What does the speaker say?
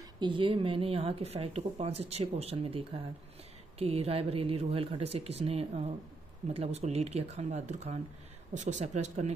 ये मैंने यहाँ के फैक्ट को 5 से 6 क्वेश्चन में देखा है कि रायबरेली रोहिलखंड से किसने मतलब उसको लीड किया, खान बहादुर खान, उसको सप्रेस करने।